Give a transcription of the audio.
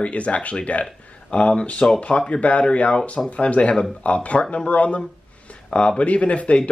Is actually dead. So pop your battery out. Sometimes they have a part number on them, but even if they